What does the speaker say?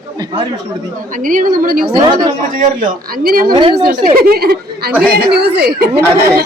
ആര് ഭീഷണിപ്പെടുത്തി? അങ്ങനെയാണ് നമ്മൾ ന്യൂസ്. അങ്ങനെ ചെയ്യാറില്ല. അങ്ങനെയാണ് ന്യൂസ്, അങ്ങനെയാണ് ന്യൂസ്. അതെ.